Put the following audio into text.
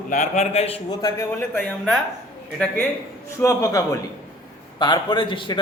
লার্ভার গায়ে শুয়ো থাকে বলে তাই আমরা এটাকে শুয়োপোকা বলি। তারপরে যে সেটা।